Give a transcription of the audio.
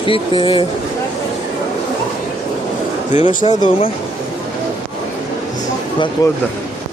Gitti. Zeynoş nerede Ömer? Bak orada.